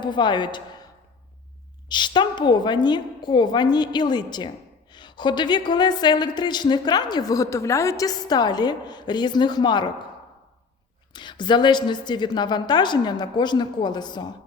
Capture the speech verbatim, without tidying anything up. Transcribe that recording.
Бувають штамповані, ковані і литі. Ходові колеса електричних кранів виготовляють із сталі різних марок, в залежності від навантаження на кожне колесо.